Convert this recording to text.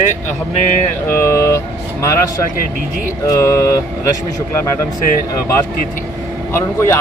हमने महाराष्ट्र के डीजी रश्मि शुक्ला मैडम से बात की थी और उनको ये।